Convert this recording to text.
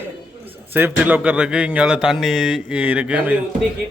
Safety locker இருக்குது. இங்கால தண்ணி இருக்குது.